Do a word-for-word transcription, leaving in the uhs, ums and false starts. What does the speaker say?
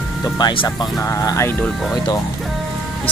Ito pa isa pang na idol ko. Ito.